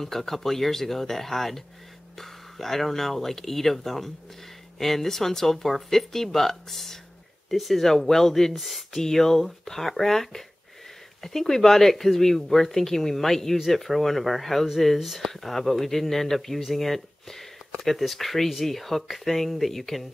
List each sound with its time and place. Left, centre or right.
0.0 s speech: centre